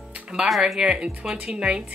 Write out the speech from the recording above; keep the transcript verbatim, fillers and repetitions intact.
I bought her hair in twenty nineteen.